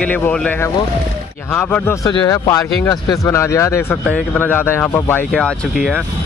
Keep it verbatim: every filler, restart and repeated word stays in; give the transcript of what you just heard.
के लिए बोल रहे हैं वो। यहाँ पर दोस्तों जो है पार्किंग का स्पेस बना दिया है, देख सकते हैं कितना ज़्यादा यहाँ पर बाइकें आ चुकी है।